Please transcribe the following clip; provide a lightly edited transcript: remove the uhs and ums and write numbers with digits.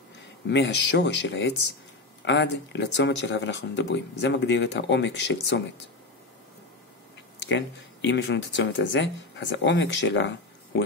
מהשורש של העץ עד לצומת שעליו אנחנו מדברים. זה מגדיר את העומק של צומת. כן? אם יש לנו את הצומת הזה, אז העומק שלה הוא